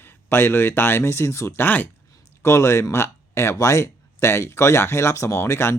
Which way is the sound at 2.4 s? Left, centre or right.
Left.